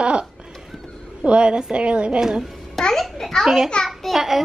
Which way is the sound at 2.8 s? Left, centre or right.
Centre.